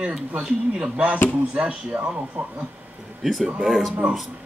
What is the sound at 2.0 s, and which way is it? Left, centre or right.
Speech, right.